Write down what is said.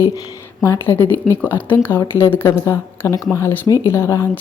మాట్లాడేది నీకు అర్థం కావట్లేదు కదా కనక మహాలక్ష్మి, ఇలా రా అని.